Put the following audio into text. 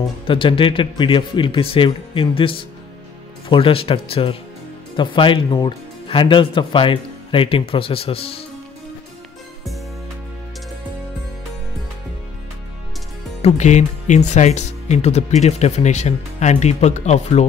The generated PDF will be saved in this folder structure. The FileNode handles the file writing processes. To gain insights into the PDF definition and debug a flow